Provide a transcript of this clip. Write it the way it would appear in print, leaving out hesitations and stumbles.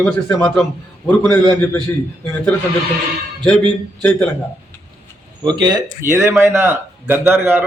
విమర్శిస్తే మాత్రం ఊరుకునేది లేదని చెప్పేసి మేము హెచ్చరించడం జరుగుతుంది. జై భీమ్, జై తెలంగాణ. ఓకే, ఏదేమైనా గద్దర్ గారు.